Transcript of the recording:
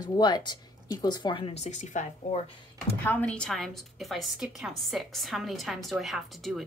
What equals 465, or how many times, if I skip count 6, how many times do I have to do it?